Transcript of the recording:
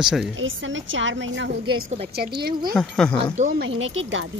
अच्छा जी। इस समय 4 महीना हो गया इसको बच्चा दिए हुए। हाँ। और 2 महीने की गाभी।